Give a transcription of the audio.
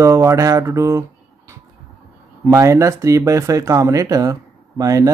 So what I have to do? Minus 3 by 5 common it, minus.